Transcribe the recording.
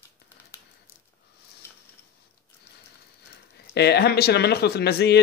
اهم شيء لما نخلط المزيج.